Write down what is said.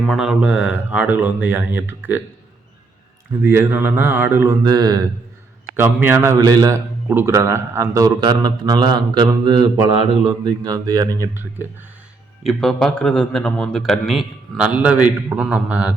அதிகமான அளவில் ஆடுகள் வந்து இறங்கிட்டுருக்கு. இது எதனாலனா ஆடுகள் வந்து கம்மியான விலையில் கொடுக்குறாங்க. அந்த ஒரு காரணத்தினால அங்கேருந்து பல ஆடுகள் வந்து இங்கே வந்து இறங்கிட்டுருக்கு. இப்போ பார்க்குறது வந்து நம்ம வந்து கன்னி நல்ல வெயிட் போடும். நம்ம.